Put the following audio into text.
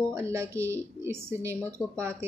अल्लाह की इस नेमत को पाके।